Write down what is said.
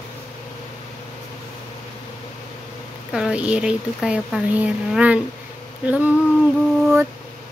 Kalau Ira itu kayak pangeran, lembut.